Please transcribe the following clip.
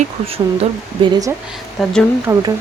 খুব সুন্দর বেড়ে যায়, তার জন্য টমেটো।